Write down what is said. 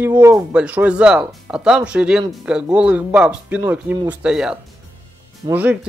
Его в большой зал, а там шеренга голых баб спиной к нему стоят. Мужик.